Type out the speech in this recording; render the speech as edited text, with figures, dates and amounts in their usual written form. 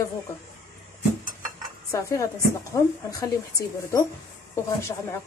L'avocat. صافي غادي نسلقهم، غنخليهم حتى يبردوا وغنرجع معكم.